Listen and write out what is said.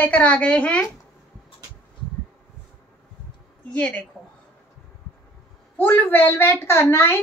लेकर आ गए हैं। ये देखो फुल वेलवेट का 9।